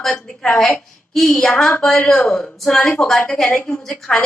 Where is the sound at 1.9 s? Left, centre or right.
Centre.